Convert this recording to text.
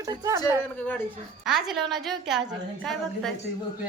चाललाय? गाडीची. आजी लावना जेव की आजी काय बघताय?